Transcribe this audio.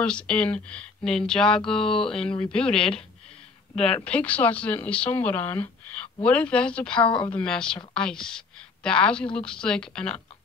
In Ninjago and Rebooted, that Pixal accidentally stumbled on, what if that's the power of the Master of Ice? That actually looks like an.